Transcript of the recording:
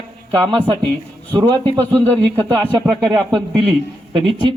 कामासाठी सुरुवातीपासून जर ही खतं अशा प्रकारे आपण दिली तर निश्चित.